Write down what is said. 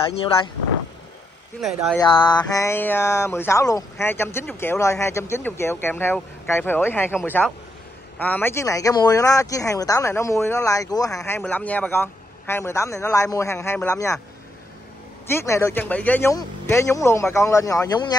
Đời nhiêu đây? Chiếc này đời 216 luôn, 290 triệu thôi, 290 triệu kèm theo cày phơi ủi 2016. Mấy chiếc này cái mui nó, chiếc 218 này nó mui nó lai của hàng 215 nha bà con. 218 này nó lai mui hàng 215 nha. Chiếc này được trang bị ghế nhúng luôn, bà con lên ngồi nhúng nha.